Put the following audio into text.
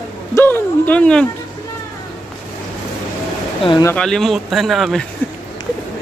Doon, doon yun. Ah, nakalimutan namin.